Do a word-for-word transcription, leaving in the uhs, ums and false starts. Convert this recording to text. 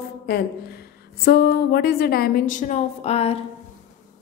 L. So what is the dimension of R?